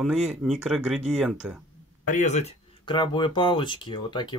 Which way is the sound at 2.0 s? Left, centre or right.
Left.